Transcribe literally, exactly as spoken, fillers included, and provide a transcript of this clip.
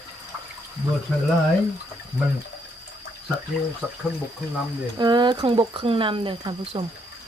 บ่ใช่หลายมัน สักนี่สักเครื่องบกเครื่องน้ำเลย เออเครื่องบกเครื่องน้ำเด้อท่านผู้ชม